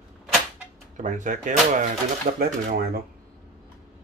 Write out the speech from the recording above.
Các bạn sẽ kéo cái nắp duplex này ra ngoài luôn.